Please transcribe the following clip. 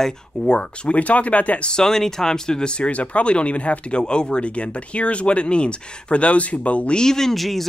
works. We've talked about that so many times through this series, I probably don't even have to go over it again, but here's what it means. For those who believe in Jesus,